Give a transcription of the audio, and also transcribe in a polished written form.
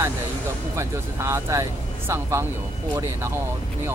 的一个部分就是它在上方有破裂，然后没有。